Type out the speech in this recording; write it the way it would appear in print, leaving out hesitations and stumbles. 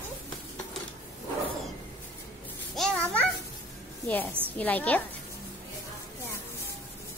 Yeah, Mama? Yes. You like it? Yeah.